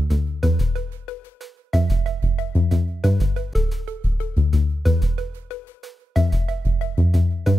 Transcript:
(no speech)